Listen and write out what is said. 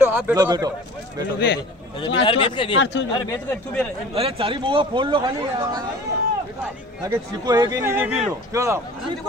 लो बैठो, बैठो। अरे, चारी बोवा फोड़ लो खाली। आगे चीको है कि नहीं, देखी लो। क्यों लाओ?